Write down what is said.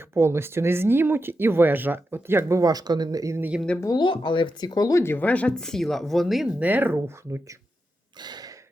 Повністю не знімуть, і вежа. От як би важко їм не було, але в цій колоді вежа ціла, вони не рухнуть.